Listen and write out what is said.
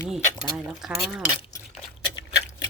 นี่ได้แล้วค่ะ